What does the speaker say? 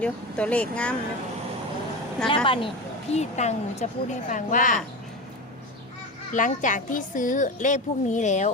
อยู่ตัวเลขงามอยู่ นะคะ และบัดนี้พี่ตังหนูจะพูดให้ฟังว่า หลังจากที่ซื้อเลขพวกนี้แล้ว